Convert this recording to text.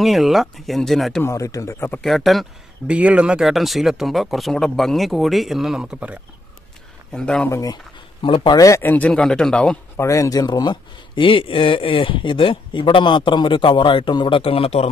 ഭംഗിയുള്ള എൻജിനായിട്ട് മാറിയിട്ടുണ്ട്. അപ്പോൾ K10 ബിയിൽ നിന്ന് K10 സിയിലെത്തുമ്പോൾ കുറച്ചും കൂടെ ഭംഗി കൂടി എന്ന് നമുക്ക് പറയാം. എന്താണ് ഭംഗി? നമ്മൾ പഴയ എൻജിൻ കണ്ടിട്ടുണ്ടാവും, പഴയ എൻജിൻ റൂം. ഇത് ഇവിടെ മാത്രം ഒരു കവറായിട്ടും ഇവിടെയൊക്കെ ഇങ്ങനെ തുറന്ന്.